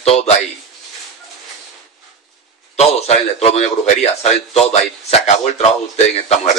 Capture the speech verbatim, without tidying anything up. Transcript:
Todos ahí. Todos salen de trono de brujería, salen todos ahí. Se acabó el trabajo de ustedes en esta mujer.